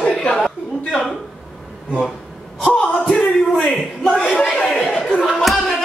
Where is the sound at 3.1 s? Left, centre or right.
Centre.